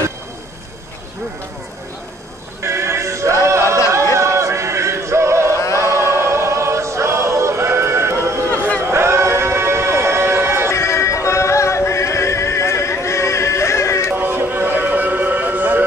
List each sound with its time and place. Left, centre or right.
2.6 s music: right
5.8 s choir: right
8.5 s a sound: centre
8.8 s a sound: right
10.7 s music: left
14.1 s music: right